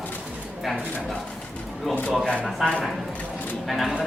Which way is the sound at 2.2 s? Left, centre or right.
Centre.